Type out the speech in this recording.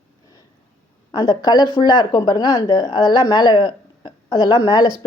அந்த கலர்ஃபுல்லாக இருக்கும் பாருங்கள், அதெல்லாம் மேலே.